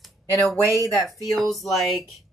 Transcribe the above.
In a way that feels like